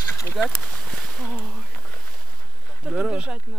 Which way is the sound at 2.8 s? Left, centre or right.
Centre.